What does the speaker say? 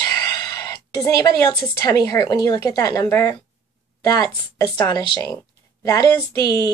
Does anybody else's tummy hurt when you look at that number? That's astonishing. That is the